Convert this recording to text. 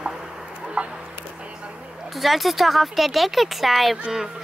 Du solltest doch auf der Decke bleiben.